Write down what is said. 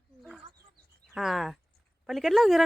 हां, पलीकडे लाव.